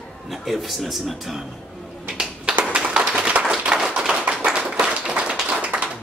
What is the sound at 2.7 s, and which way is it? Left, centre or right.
Tap, centre.